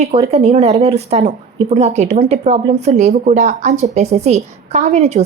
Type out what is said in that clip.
కోరిక నేను నెరవేరుస్తాను. ఇప్పుడు నాకు ఎటువంటి ప్రాబ్లమ్స్ లేవు కూడా అని చెప్పేసేసి కావ్యని చూసి.